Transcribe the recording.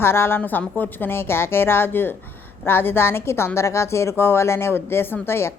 ఆహారాలను సమకూర్చుకుని కేకయరాజు రాజధానికి తొందరగా చేరుకోవాలనే ఉద్దేశంతో.